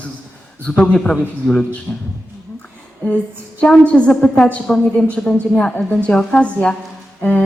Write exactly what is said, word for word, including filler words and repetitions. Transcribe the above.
Zupełnie prawie fizjologicznie. Chciałam Cię zapytać, bo nie wiem, czy będzie, mia- będzie okazja.